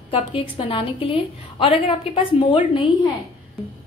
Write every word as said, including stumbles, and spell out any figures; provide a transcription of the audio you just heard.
Cupcakes बनाने के लिए। और अगर आपके पास मोल्ड नहीं है।